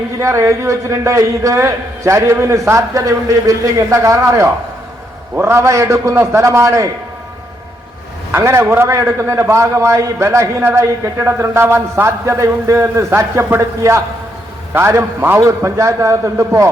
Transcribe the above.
Engineer എഴുതി വെച്ചിട്ടുണ്ട്, ഇത് ചരിവിന് സാധ്യതയുണ്ട് ഈ ബിൽഡിംഗ്. എന്താ കാരണം അറിയോ? ഉറവ എടുക്കുന്ന സ്ഥലമാണ്. അങ്ങനെ ഉറവയെടുക്കുന്നതിന്റെ ഭാഗമായി ബലഹീനത ഈ കെട്ടിടത്തിലുണ്ടാവാൻ സാധ്യതയുണ്ട് എന്ന് സാക്ഷ്യപ്പെടുത്തിയ കാര്യം മാവൂർ പഞ്ചായത്തിനകത്തുണ്ട്. ഇപ്പോ.